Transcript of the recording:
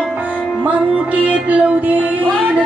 Mang kit lo ding.